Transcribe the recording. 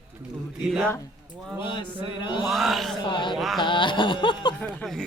तू तिला. सारखा.